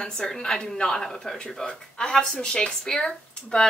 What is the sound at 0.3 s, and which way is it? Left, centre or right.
A woman's voice, centre.